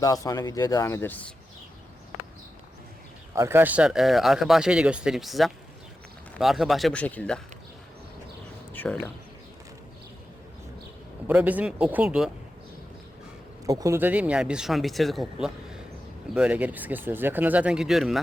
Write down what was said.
Daha sonra videoya devam ederiz. Arkadaşlar arka bahçeyi de göstereyim size. Ve arka bahçe bu şekilde. Şöyle. Bura bizim okuldu. Okulu dediğim yani biz şu an bitirdik okulu. Böyle gelip bisiklet sürüyoruz. Yakında zaten gidiyorum ben.